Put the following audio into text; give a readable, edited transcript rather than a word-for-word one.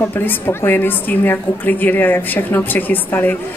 Byli spokojeni s tím, jak uklidili a jak všechno přichystali.